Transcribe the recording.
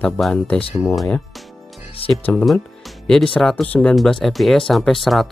Kita bantai semua ya. Sip teman-teman. Dia di 119 fps sampai 100.